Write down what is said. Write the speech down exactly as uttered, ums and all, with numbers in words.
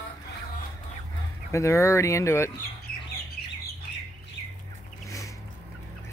But they're already into it.